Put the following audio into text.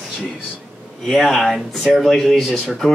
Jeez. Yeah, and Sara Blakely's just recording.